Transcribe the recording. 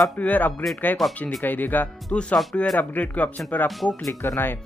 Software upgrade का एक option दिखाई देगा, तो सॉफ्टवेयर अपग्रेड के ऑप्शन पर आपको क्लिक करना है।